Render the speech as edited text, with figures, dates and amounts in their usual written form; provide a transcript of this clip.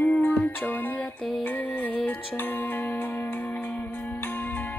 Muab tso ntiaj teb tseg.